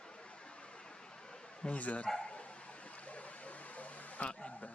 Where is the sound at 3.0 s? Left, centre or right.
Left.